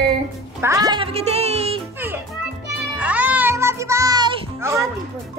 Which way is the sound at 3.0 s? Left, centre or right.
Centre.